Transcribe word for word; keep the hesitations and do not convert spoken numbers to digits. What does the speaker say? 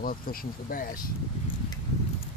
Love fishing for bass.